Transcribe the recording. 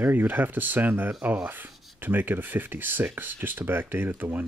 There, you would have to sand that off to make it a 56, just to backdate it the 1